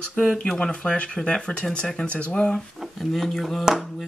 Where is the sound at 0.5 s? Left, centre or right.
Left.